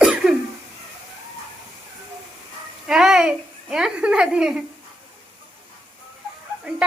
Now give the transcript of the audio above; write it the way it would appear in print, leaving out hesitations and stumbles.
ఏయ్, ఏమన్నది?